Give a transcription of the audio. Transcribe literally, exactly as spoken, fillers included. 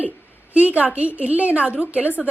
ಹೀಗಾಗಿ ಇಲ್ಲೇನಾದ್ರೂ ಕೆಲಸದ.